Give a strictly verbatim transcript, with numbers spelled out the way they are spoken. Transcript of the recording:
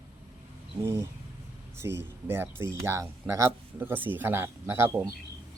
มี สี่แบบ สี่ อย่างนะครับ แล้วก็ สี่ ขนาดนะครับผม